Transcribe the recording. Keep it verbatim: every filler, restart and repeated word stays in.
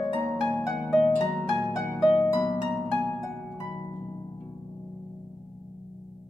(no speech)